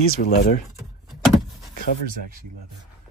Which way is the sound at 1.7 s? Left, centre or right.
Left.